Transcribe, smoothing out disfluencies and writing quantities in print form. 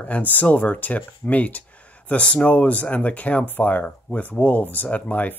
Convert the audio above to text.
and silvertip meet, the snows and the campfire with wolves at my